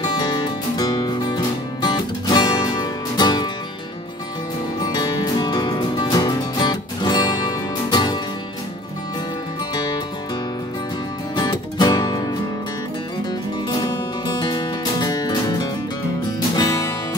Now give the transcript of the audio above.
(no speech)